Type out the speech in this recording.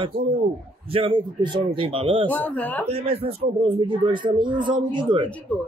Como geralmente o pessoal não tem balança, então é mais fácil comprar os medidores também e usar o medidor.